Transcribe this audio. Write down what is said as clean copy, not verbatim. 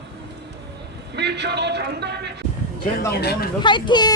미쳐도 잔다. 젠당 오늘 파이팅!